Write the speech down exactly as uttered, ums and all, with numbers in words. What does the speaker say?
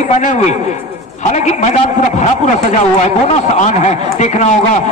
पहने हुए। हालांकि मैदान पूरा भरा पूरा सजा हुआ है, बोनस ऑन है, देखना होगा।